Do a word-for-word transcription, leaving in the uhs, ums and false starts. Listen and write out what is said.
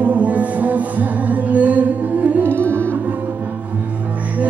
ささぬ。